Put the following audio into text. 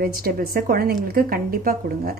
வெஜிடபிள்ஸை குழந்தைங்களுக்கு கண்டிப்பாக கொடுங்க.